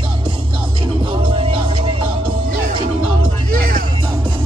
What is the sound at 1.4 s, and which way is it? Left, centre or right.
Music, centre.